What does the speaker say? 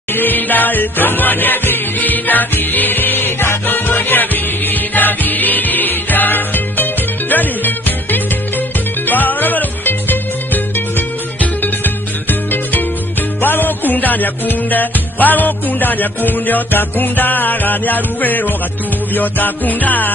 Birinda, Tumuonie birinda, birinda, tumuonie birinda, birinda. Yani barabara. Wagũkunda nĩakunde, wagũkunda nĩakunde, ũtakundaga nĩarugĩrwo gatumbĩ, ũtakunda.